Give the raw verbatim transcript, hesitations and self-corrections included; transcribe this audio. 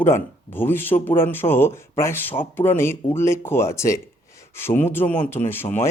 পুরাণ, ভবিষ্য পুরাণ সহ প্রায় সব পুরাণেই উল্লেখ্য আছে। সমুদ্র মন্থনের সময়।